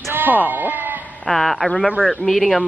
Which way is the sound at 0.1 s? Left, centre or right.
Right.